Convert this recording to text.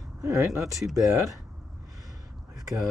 All right, not too bad. We've got